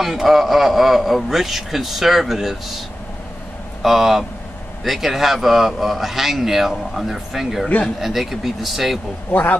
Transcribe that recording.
Rich conservatives, they could have a hangnail on their finger, and they could be disabled. Or have